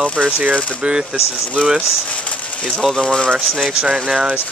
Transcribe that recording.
Helpers here at the booth. This is Lewis. He's holding one of our snakes right now. He's